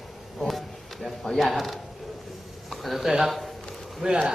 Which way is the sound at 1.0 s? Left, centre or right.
Centre.